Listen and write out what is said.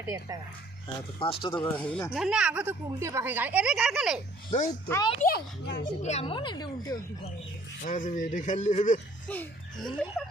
একটা। হ্যাঁ, তো পাঁচটা তো করে খাবি না? না না, আগে তো উল্টে পাখে গাড়ি এরে গাড় কানে। এই তো। এমন একটা উল্টে উল্টে করে। হ্যাঁ, তুমি এটা খেললে হবে।